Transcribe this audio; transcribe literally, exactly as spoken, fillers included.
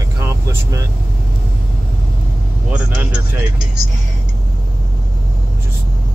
Accomplishment. What an undertaking. Just